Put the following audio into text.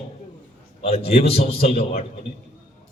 వాళ్ళ జీవ సంస్థలుగా వాడుకొని.